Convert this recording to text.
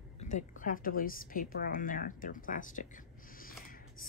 The Crafteli's paper on there, their plastic.